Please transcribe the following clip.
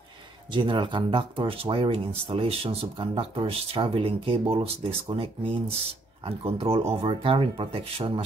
General conductors, wiring installations of conductors, traveling cables, disconnect means, and control over current protection.